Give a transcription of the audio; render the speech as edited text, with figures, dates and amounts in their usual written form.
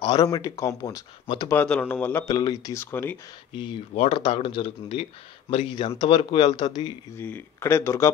Aromatic compounds మత్తు పదార్థాలు ఉండడం వల్ల పిల్లలు ఇది తీసుకొని ఈ వాటర్ తాగడం జరుగుతుంది. మరి ఇది ఎంతవరకు వెళ్తుంది? ఇది ఇక్కడే దుర్గా.